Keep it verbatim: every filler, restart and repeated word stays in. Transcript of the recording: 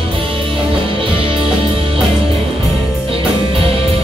(no speech)